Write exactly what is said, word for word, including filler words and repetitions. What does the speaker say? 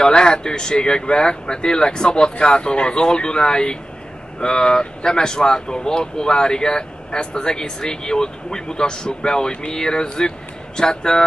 A lehetőségekbe, mert tényleg Szabadkától az Aldunáig, Temesvártól Valkóvárig ezt az egész régiót úgy mutassuk be, ahogy mi érezzük, és hát.